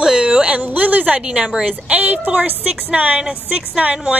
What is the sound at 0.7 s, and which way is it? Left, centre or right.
Speech, right.